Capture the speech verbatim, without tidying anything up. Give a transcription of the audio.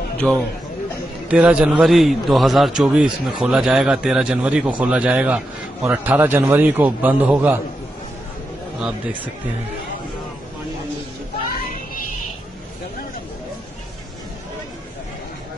जो तेरह जनवरी दो हज़ार चौबीस में खोला जाएगा। तेरह जनवरी को खोला जाएगा और अट्ठारह जनवरी को बंद होगा। आप देख सकते हैं।